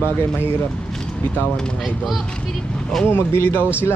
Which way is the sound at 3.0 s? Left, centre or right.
Left.